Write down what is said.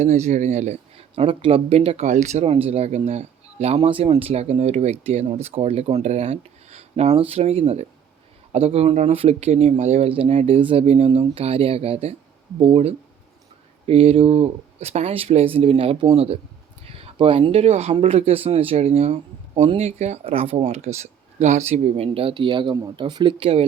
എന്ന് വെച്ച് കഴിഞ്ഞാൽ നമ്മുടെ ക്ലബിന്റെ കൾച്ചർ മനസ്സിലാക്കുന്ന, ലാമാസിയ മനസ്സിലാക്കുന്ന ഒരു വ്യക്തിയെ നമ്മുടെ സ്ക്വാഡിലേക്ക് കൊണ്ടുവരാനാണ് ശ്രമിക്കുന്നത്. അതൊക്കെ കൊണ്ടാണ് ഫ്ലിക്കിനെയും അതേപോലെ തന്നെ ഡിസബിനൊന്നും കാര്യമാക്കാതെ ബോർഡ് ഈ ഒരു സ്പാനിഷ് പ്ലേയേഴ്സിന്റെ പിന്നാലെ പോകുന്നത്. അപ്പോൾ എന്റെ ഒരു ഹമ്പിൾ റിക്വസ്റ്റ് എന്ന് വെച്ച് കഴിഞ്ഞാൽ ഒന്നിക്ക Rafa Marquez, Garcia Pimienta, Thiago Motta, Flick.